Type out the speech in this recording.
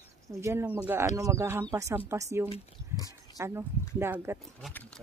So, diyan lang maghahampas-hampas yung ano, dagat.